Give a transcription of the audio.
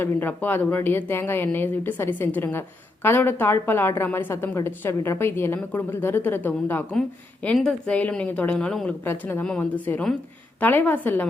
அப்படின்றப்போ அதை உடனடியாக தேங்காய் எண்ணெயை விட்டு சரி செஞ்சுருங்க. கதவோட தாழ்பால் ஆடுற மாதிரி சத்தம் கட்டுச்சு அப்படின்றப்ப இது எல்லாமே குடும்பத்தில் தரித்திரத்தை உண்டாக்கும். எந்த செயலும் நீங்கள் தொடங்கினாலும் உங்களுக்கு பிரச்சனை தான் வந்து சேரும். தலைவாசலில்.